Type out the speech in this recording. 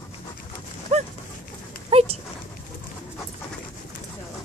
Come on. Right.